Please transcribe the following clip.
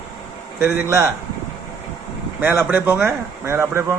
தெரியுதுங்களா? மேலே அப்படியே போங்க, மேலே அப்படியே போங்க.